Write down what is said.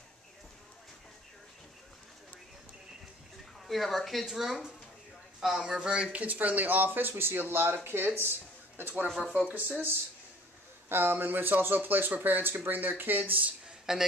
We have our kids' room. We're a very kids-friendly office. We see a lot of kids. That's one of our focuses. And it's also a place where parents can bring their kids and they